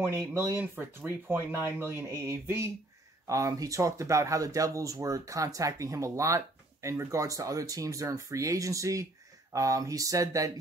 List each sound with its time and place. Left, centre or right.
0.0 s speech: right
0.6 s speech: right
3.3 s speech: right